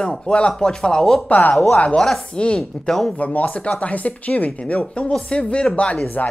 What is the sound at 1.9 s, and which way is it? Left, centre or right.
Speech, centre.